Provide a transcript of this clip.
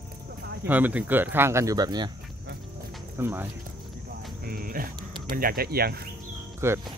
ทำไมมันถึงเกิดข้างกันอยู่แบบนี้ต้นไม้ มันอยากจะเอียง เกิด